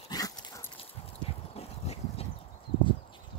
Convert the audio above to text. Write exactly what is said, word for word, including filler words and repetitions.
(no speech)